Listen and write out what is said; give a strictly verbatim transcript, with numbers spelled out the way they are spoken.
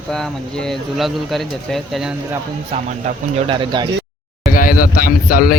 आता म्हणजे जुलाजुल करीत घेतलंय, त्याच्यानंतर आपण सामान टाकून घेऊ डायरेक्ट गाडी. काय, आता आम्ही चाललोय.